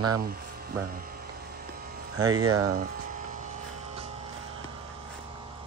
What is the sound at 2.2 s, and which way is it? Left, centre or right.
Speech, right.